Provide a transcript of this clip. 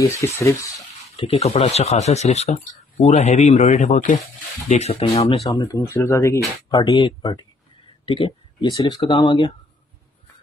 इसकी स्लीव्स, ठीक है, कपड़ा अच्छा खासा है स्लीव्स का, पूरा heavy embroidered work है, देख सकते हैं। आमने सामने दोनों स्लीव्स आ जाएगी, एक पार्टी है एक पार्टी है, ठीक है। ये स्लीव्स का काम आ गया।